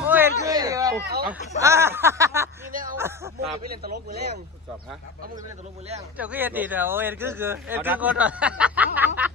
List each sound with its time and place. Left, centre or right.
0.0 s a sound: centre
0.9 s speech: right
1.6 s speech: centre
3.8 s a man's voice: right
6.1 s speech: centre